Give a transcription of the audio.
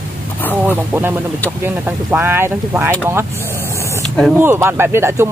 អូយបងប្អូនហើយមើលនំបញ្ចុកយើងនៅតាំងចវាយតាំងចវាយហ្មងអូយបានបែបនេះដាក់ជុំ។